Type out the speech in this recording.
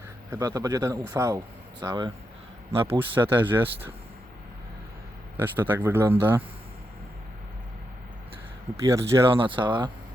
Chyba to będzie ten UV cały. Na puszce też jest. Też to tak wygląda. Upierdzielona cała.